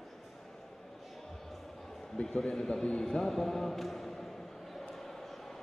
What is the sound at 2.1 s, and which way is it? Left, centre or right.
Speech, centre.